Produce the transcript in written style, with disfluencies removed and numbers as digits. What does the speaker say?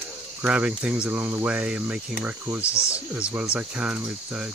Grabbing things along the way and making records as well as I can with